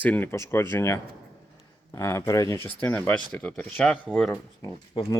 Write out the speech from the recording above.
Сильні пошкодження передньої частини. Бачите, тут рычаг, ну, погнув.